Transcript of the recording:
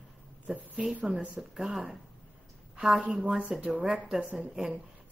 The faithfulness of God, how he wants to direct us and